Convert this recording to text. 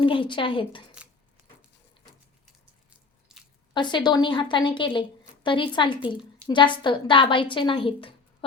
घ्यायचे आहेत. असे दोन्ही हाताने केले तरी चालतील, जास्त दाबायचे नाहीत.